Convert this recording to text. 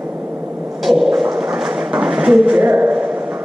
Good girl.